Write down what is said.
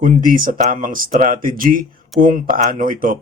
Kundi sa tamang strategy kung paano ito.